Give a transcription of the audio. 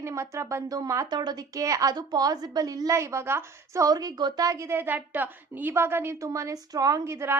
ನಿಮ್ಮ ಹತ್ರ ಬಂದು ಮಾತಾಡೋದಿಕ್ಕೆ ಅದು ಪಾಸಿಬಲ್ ಇಲ್ಲ ಇವಾಗ. ಸೊ ಅವ್ರಿಗೆ ಗೊತ್ತಾಗಿದೆ ದಟ್ ಇವಾಗ ನೀವು ತುಂಬಾನೇ ಸ್ಟ್ರಾಂಗ್ ಇದ್ದೀರಾ.